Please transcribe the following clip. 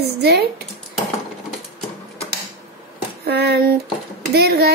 Is that? And there guys.